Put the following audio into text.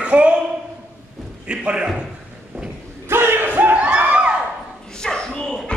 Закон и порядок. Конечно!